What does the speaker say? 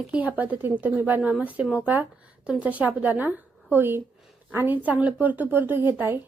की ह्या पद्धतीने तुम्ही बनवा, मस्त मोकळा तुमचा साबुदाणा होईल. आणि चांगलं परतू परतू घेत आहे.